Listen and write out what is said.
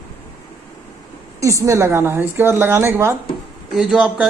इसमें लगाना है। इसके बाद लगाने के बाद ये जो आपका